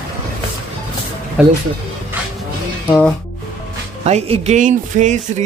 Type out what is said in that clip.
Hello sir. I again face.